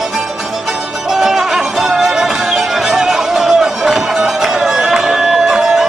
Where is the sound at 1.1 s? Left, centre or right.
Centre.